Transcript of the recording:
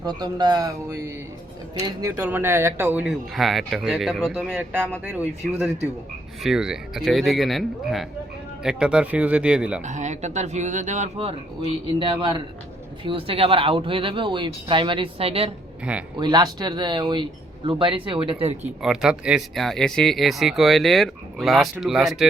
প্রথমটা ওই phase neutral, মানে একটা ওইলি হইব। হ্যাঁ, একটা হইলেই হবে। একটা প্রথমে একটা আমাদের ওই ফিউজে দিতে হইব। ফিউজে, আচ্ছা, এইদিকে নেন। হ্যাঁ, একটা তার ফিউজে দিয়ে দিলাম। হ্যাঁ, একটা তার ফিউজে দেওয়ার পর ওই ইন্দা আবার ফিউজ থেকে আবার আউট হয়ে যাবে ওই প্রাইমারি সাইডের ওই লাস্টের ওই লুপ বাইরেছে ওইটাতে আর কি। অর্থাৎ এসি কয়েলের লাস্ট loop এ আর কি। লাস্টের।